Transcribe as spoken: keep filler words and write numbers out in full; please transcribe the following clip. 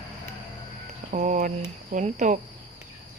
อ่อนฝนตก